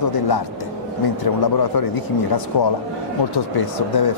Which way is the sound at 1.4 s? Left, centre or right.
Left.